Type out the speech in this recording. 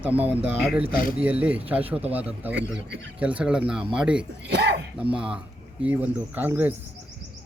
ತಮ್ಮ ಒಂದು ಆಡಳಿತ ಅವಧಿಯಲ್ಲಿ ಶಾಶ್ವತವಾದಂಥ ಒಂದು ಕೆಲಸಗಳನ್ನು ಮಾಡಿ ನಮ್ಮ ಈ ಒಂದು ಕಾಂಗ್ರೆಸ್.